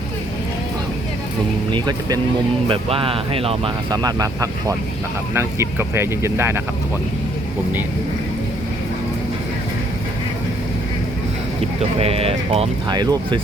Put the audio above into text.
มุมนี้ก็จะเป็นมุมแบบว่าให้เรามาสามารถมาพักผ่อนนะครับ นั่งจิบกาแฟเย็นๆได้นะครับทุกคนมุมนี้ จิบกาแฟพร้อมถ่ายรูป.